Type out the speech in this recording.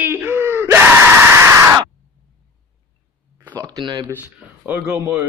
Fuck the neighbors. I got my